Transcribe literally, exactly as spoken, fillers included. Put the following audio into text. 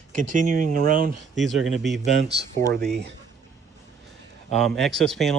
Continuing around, these are gonna be vents for the um, access panel.